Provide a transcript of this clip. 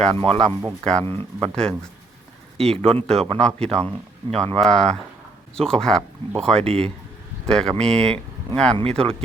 การหมอลำวงการบันเทิง อีกดนเติบอะเนาะพี่น้อง ย้อนว่าสุขภาพบ่ค่อยดี แต่ก็มีงานมีธุรกิจ